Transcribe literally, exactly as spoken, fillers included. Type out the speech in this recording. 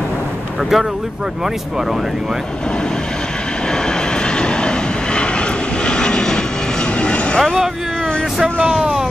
Or go to the Loop Road Money Spot on anyway. I love you! You're so long!